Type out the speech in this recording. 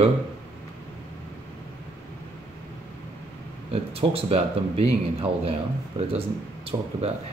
It talks about them being in Hull Down, but it doesn't talk about